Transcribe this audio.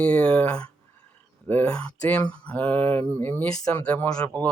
Тим місцем, де може було.